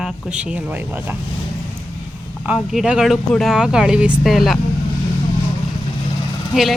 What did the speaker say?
ಖುಷಿ ಅಲ್ವಾ ಇವಾಗ. ಆ ಗಿಡಗಳು ಕೂಡ ಗಾಳಿ ಬೀಸ್ತಾ ಇಲ್ಲ. ಎಲೆ.